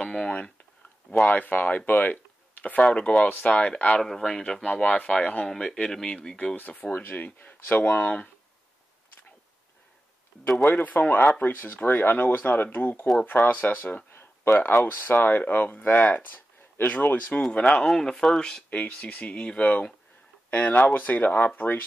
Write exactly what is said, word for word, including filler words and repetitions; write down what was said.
I'm on Wi-Fi, but if I were to go outside out of the range of my Wi-Fi at home, it, it immediately goes to four G. So um, the way the phone operates is great. I know it's not a dual core processor, but outside of that, it's really smooth. And I own the first H T C Evo, and I would say the operation